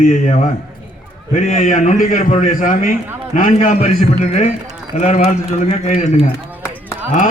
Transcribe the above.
ஐயாவா? பெரிய ஐயா நொண்டிக்கருப்பருடைய சாமி நான்காம் பரிசு பெற்றது. எல்லாரும் வாழ்த்து சொல்லுங்க, கை தட்டுங்க.